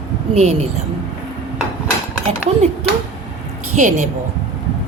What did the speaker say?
নিয়ে নিলাম। এখন একটু খেয়ে নেব।